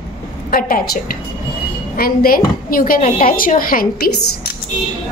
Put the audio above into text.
Attach it, and then you can attach your handpiece.